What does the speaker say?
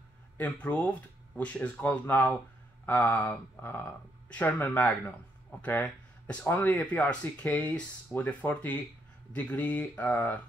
Improved, which is called now Sherman Magnum. Okay, it's only a PRC case with a 40 degree.